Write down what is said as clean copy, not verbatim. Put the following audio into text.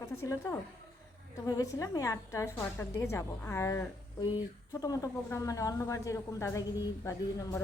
কথা ছিল, তো তো ভেবেছিলাম এই 8টা 8:15টার দিকে যাব। আর ওই ছোটো মোটো প্রোগ্রাম, মানে অন্যবার যেরকম দাদাগিরি বা দিদি নম্বর।